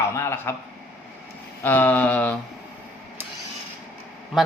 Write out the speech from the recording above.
มากแล้วครับ